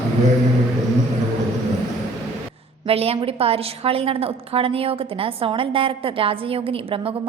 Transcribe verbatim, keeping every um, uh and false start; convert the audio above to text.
വികാരികൾക്കൊന്നും അവിടെ കൊടുക്കുന്നതല്ല. വെള്ളയാങ്കുടി പാരിഷ് ഹാളിൽ നടന്ന ഉദ്ഘാടന യോഗത്തിന് സോണൽ ഡയറക്ടർ രാജയോഗിനി ബ്രഹ്മകുമാരി.